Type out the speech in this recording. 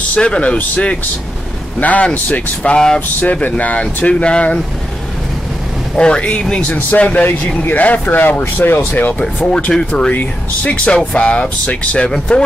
706-965-7929. Or evenings and Sundays, you can get after-hour sales help at 423-605-6749.